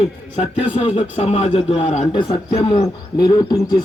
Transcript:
సత్యశోధక్ సమాజ ద్వారా, అంటే సత్యము నిరూపించి.